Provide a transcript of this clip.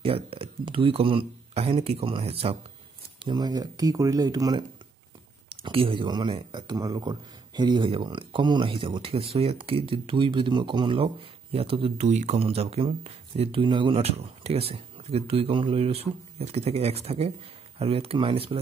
ইয়াত 2 কমন আহে নে কি কমন আহে চাওক। মই কি কৰিলে এইটো মানে কি হৈ যাব, মানে তোমালোকৰ হেৰি হৈ যাব, মানে কমন আহি যাব, ঠিক আছে। চ' ইয়াত কি 2 যদি মই কমন লওঁ, ইয়াতো 2 কমন যাব, কিমান যে 2 9 গুণ 18, ঠিক আছে। গতিকে 2 কমন লৈ লৈছোঁ। ইয়াত কি থাকে? এক্স থাকে। আৰু ইয়াত কি মাইনাছ প্লাছ।